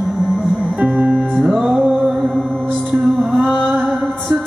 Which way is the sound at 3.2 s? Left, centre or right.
Centre.